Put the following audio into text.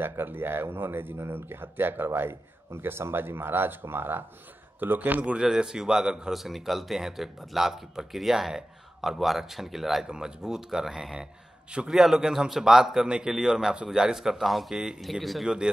कर लिया है उन्होंने, जिन्होंने उनकी हत्या करवाई, उनके संभाजी महाराज को मारा। तो लोकेंद्र गुर्जर जैसे युवा अगर घरों से निकलते हैं तो एक बदलाव की प्रक्रिया है और वो आरक्षण की लड़ाई को मजबूत कर रहे हैं। शुक्रिया लोकेंद्र हमसे बात करने के लिए, और मैं आपसे गुजारिश करता हूं कि ये वीडियो देश।